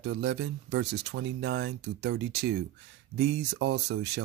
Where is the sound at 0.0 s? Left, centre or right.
Right.